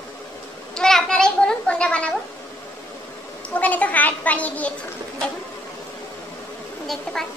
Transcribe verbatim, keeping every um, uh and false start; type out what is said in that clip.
এবার আপনারাই বলুন কোনটা বানাবো। ওখানে তো হার্ট বানিয়ে দিয়েছি, দেখুন, দেখতে পাচ্ছেন।